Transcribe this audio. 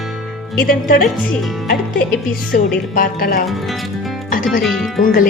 இதன் தொடர்ச்சி அடுத்த எபிசோடில் பார்க்கலாம். அதுவரை உங்களை.